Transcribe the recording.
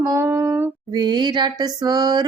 વિરાટ સ્વરૂપ.